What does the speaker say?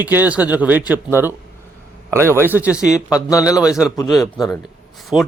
కేజెస్గా దీని యొక్క వెయిట్ చెప్తున్నారు. అలాగే వయసు వచ్చేసి 14 నెలల వయసు గల పుంజుగా చెప్తున్నారండి. 14.